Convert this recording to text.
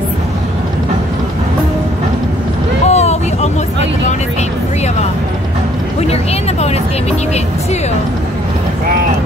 Oh, we almost hit the bonus game, 3 of them. When you're in the bonus game and you get 2. Wow.